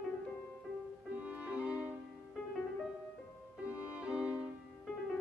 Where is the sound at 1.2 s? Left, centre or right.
Right.